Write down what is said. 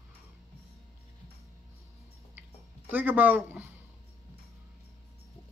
Think about